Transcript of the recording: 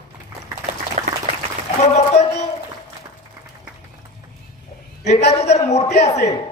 आपण बघतोय की एखादी जर मूर्ती असेल.